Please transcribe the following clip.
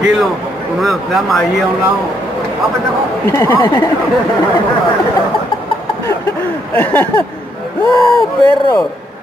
Tranquilo, uno llama ahí a un lado. Ah, pendejo. ¡Ah, perro!